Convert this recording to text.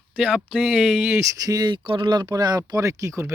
তো আপনি এই এই এই করলার পরে আর পরে কি করবেন?